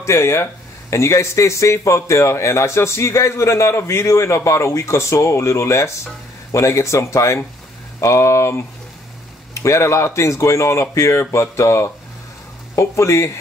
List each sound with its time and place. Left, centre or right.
0.0 s a man's voice: left